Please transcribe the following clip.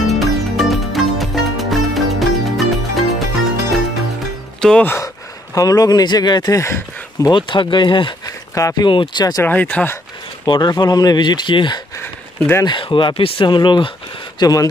तो हम लोग नीचे गए थे, बहुत थक गए हैं, काफ़ी ऊंचा चढ़ाई था, वाटरफॉल हमने विजिट किए। Then वापस से हम लोग जो मंदिर।